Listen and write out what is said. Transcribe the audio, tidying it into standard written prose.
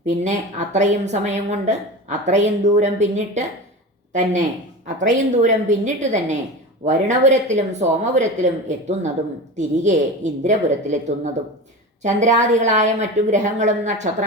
പിന്നെ അത്രയും സമയം കൊണ്ട് അത്രയും ദൂരം പിന്നിട്ട് തന്നെ വരുണപുരത്തിലും സോമപുരത്തിലും എത്തുന്നതും തിരികെ ഇന്ദ്രപുരത്തിലെത്തുന്നതും. ചന്ദ്രാദികളായ മറ്റു ഗ്രഹങ്ങളും നക്ഷത്രങ്ങളും.